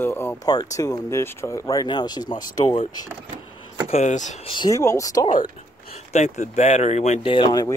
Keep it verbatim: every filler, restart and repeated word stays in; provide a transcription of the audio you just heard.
Uh, part two on this truck. Right now, she's my storage because she won't start. I think the battery went dead on it. We